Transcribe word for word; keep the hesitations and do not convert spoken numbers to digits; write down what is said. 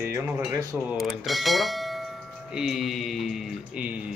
Yo no regreso en tres horas y, y.